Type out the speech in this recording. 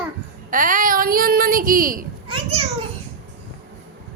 এই, অনিয়ন মানে কি?